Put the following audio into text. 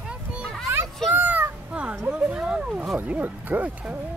Oh, you are good, Karen.